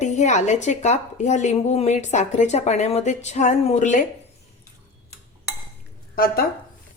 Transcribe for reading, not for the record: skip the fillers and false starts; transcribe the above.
हे आल्याचे काप ह्या लिंबू, मीठ, साखरेच्या पाण्यामध्ये छान मुरले. आता.